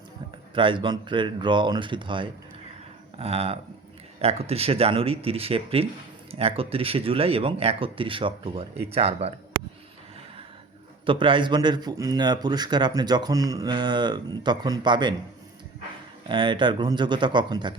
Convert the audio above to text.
Prize বন্ডের draw অনুষ্ঠিত হয় 31শে জানুয়ারি, 30শে এপ্রিল, 31শে জুলাই এবং 31শে অক্টোবর, এই চারবার। তো প্রাইজ বন্ডের পুরস্কার আপনি যখন তখন পাবেন। এটার গ্রহণযোগ্যতা কখন থাকে?